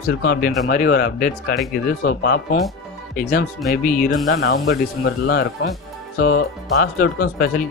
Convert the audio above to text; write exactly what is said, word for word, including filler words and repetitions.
இருக்கும் அப்படின்ற மாதிரி ஒரு அப்டேட்ஸ் கிடைக்குது. ஸோ பார்ப்போம். எக்ஸாம்ஸ் மேபி இருந்தால் நவம்பர் டிசம்பர்லாம் இருக்கும். So past அவுட்க்கும் special.